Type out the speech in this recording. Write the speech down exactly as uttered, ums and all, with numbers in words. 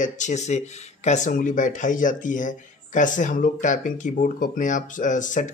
अच्छे से कैसे उंगली बैठाई जाती है, कैसे हम लोग टाइपिंग कीबोर्ड को अपने आप सेट।